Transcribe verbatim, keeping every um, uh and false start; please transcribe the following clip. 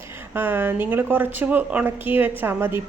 നിങ്ങൾ കുറച്ച് ഉണക്കി വെച്ചാൽ മതി.